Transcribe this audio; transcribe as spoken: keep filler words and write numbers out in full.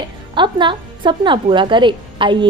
अपना सपना पूरा करें। आइए।